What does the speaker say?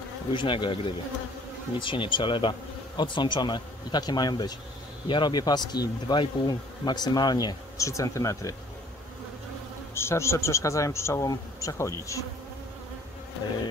Luźnego jak gdyby. Nic się nie przelewa. Odsączone i takie mają być. Ja robię paski 2,5, maksymalnie 3 cm. Szersze przeszkadzają pszczołom przechodzić.